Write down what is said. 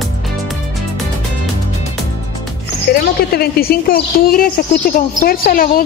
Queremos que este 25 de octubre se escuche con fuerza la voz.